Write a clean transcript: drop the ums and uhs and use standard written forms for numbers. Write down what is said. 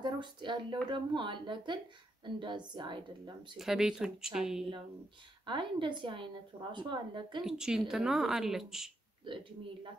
ሀገር ውስጥ ያለው ደግሞ አለ፣ ግን እንደዚህ አይደለም ሲሉ ከቤት ውጪ። ሰምቻለሁ። አይ እንደዚህ አይነቱ ራሱ አለ፣ ግን እቺ እንትኗ አለች። እድሜ የላትም።